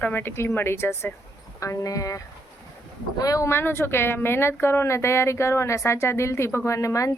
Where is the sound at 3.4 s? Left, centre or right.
Left.